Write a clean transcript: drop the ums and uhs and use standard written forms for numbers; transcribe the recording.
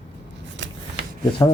참.